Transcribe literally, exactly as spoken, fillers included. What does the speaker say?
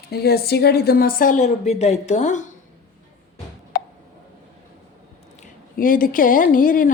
ಈಗ ಸಿಗಡಿದು ಮಸಾಲೆ ರುಬ್ಬಿದ್ದಾಯಿತು. ಈಗ ಇದಕ್ಕೆ ನೀರಿನ.